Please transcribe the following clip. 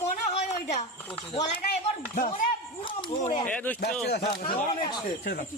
মনে হয় ওইটা গলাটা এবার ধরে পুরো মরে। এ দুষ্ট। ছেড়ে দাও।